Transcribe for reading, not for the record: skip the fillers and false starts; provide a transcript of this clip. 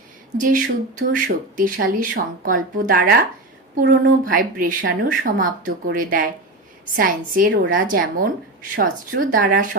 যে শুদ্ধ শক্তিশালী সংকল্প দ্বারা পুরনো ভাইব্রেশনও সমাপ্ত করে দেয়। সায়েন্সের ওরা যেমন শস্ত্র দ্বারা।